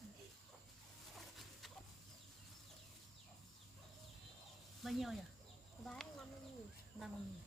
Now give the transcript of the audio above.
Bao nhiêu nhỉ? Bán 50.000. 50.000.